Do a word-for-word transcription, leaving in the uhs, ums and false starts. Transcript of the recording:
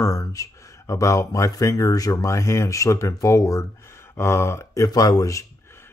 About my fingers or my hand slipping forward uh, if I was.